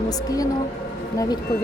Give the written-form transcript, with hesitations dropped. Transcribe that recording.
Москіно, навіть.